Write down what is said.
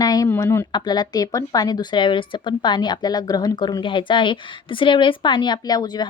आहे, म्हणून आपल्याला ते पण पाणी दुसऱ्या वेळेसचं पण पाणी आपल्याला ग्रहण करून घ्यायचं आहे. तिसऱ्या वेळेस पाणी आपल्या उजव्या.